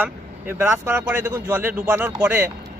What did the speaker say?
এই ব্রাশ করার পরে দেখুন জলে ডুবানোর পরে।